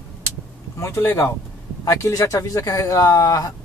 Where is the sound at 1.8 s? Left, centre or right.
Left.